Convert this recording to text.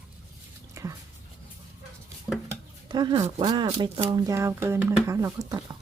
ค่ะ ถ้าหากว่าใบตองยาวเกินนะคะ เราก็ตัดออก